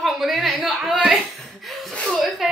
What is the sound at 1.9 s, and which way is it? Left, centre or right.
Chuckle, centre.